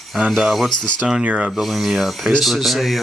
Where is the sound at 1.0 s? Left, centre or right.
Centre.